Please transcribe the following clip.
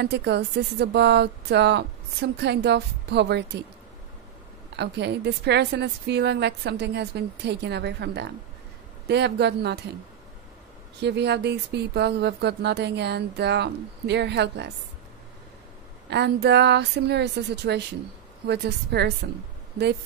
Pentacles, this is about some kind of poverty. Okay, this person is feeling like something has been taken away from them. They have got nothing. Here we have these people who have got nothing and they are helpless. And similar is the situation with this person. They